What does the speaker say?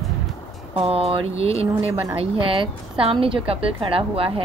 और ये इन्होंने बनाई है। सामने जो कपल खड़ा हुआ है।